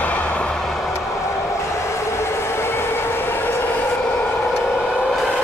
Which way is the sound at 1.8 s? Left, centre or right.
Left.